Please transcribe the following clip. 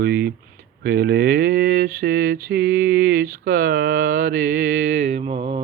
ফেলে এসেছিস কারে মন।